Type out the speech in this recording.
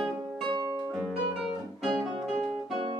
(no speech)